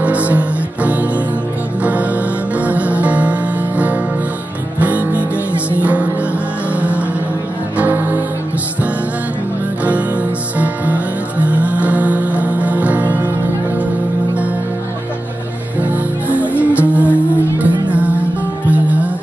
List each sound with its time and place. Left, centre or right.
0.0 s music: centre
7.7 s music: right
10.6 s music: centre
15.8 s music: centre